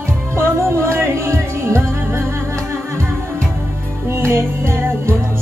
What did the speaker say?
봄은 멀리지만 내 사랑.